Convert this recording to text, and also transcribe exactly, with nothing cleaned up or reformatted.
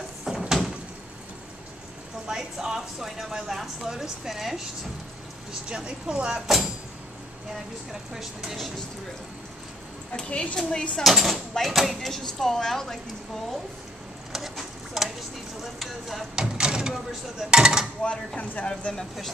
The light's off, so I know my last load is finished. Just gently pull up, and I'm just gonna push the dishes through. Occasionally some lightweight dishes fall out, like these bowls. So I just need to lift those up, turn them over so the water comes out of them, and push